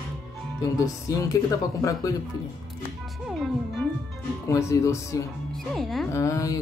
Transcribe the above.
Tem um docinho. O que que dá pra comprar com ele, filhinha? Sei lá. Com esse docinho. Sei lá. Ai,